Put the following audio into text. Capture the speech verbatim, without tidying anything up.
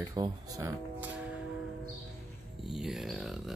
Cool. So yeah.